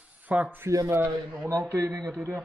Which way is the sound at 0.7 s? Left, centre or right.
Right.